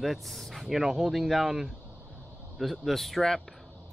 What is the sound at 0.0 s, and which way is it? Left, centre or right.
Speech, centre.